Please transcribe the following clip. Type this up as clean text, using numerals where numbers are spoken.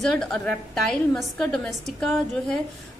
और रेप्टाइल। मस्का डोमेस्टिका जो है।